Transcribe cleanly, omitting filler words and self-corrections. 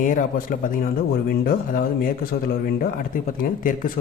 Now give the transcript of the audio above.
நேர் ஆப்போசிட்டில் பார்த்தீங்கன்னா வந்து ஒரு விண்டோ, அதாவது மேற்கு சுவத்தில் ஒரு விண்டோ, அடுத்து பார்த்தீங்கன்னா தெற்கு.